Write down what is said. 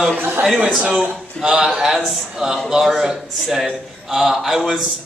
Anyway, so as Laura said, I was